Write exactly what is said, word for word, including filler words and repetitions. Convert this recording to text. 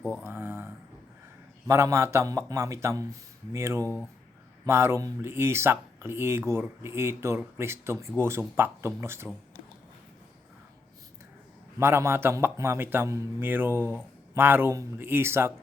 Po, ah, Maramatam, Makmamitam, Miro, Marum, Liisak, Liigor, Liitor, Christum, Igosum, Pactum Nostrum. Maramatam, Makmamitam, Miro, Marum, Liisak,